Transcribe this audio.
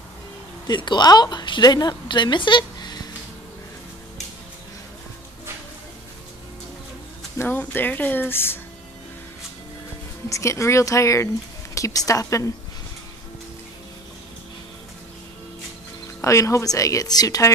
Did it go out? Did I not? Did I miss it? No, there it is. It's getting real tired. Keep stopping. All I can hope is that it gets too tired.